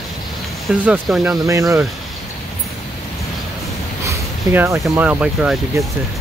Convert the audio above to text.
This is us going down the main road. We got like a mile bike ride to get to